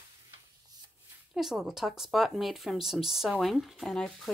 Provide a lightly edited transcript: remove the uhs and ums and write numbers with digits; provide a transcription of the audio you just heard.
Here's a little tuck spot made from some sewing, and I put